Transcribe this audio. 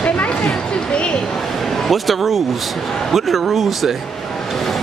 They might say I'm too big. What's the rules? What do the rules say?